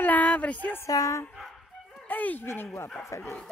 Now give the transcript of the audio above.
Hola, preciosa. Ay, vienen guapas, salir.